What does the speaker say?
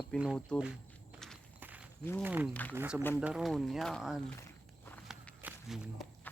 Pinutol. Yun, dun sa banda ron, yan. Yun.